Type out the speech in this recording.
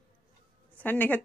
Sani naikha.